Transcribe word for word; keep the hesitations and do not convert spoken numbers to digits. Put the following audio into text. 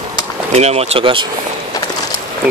Y no hemos hecho caso.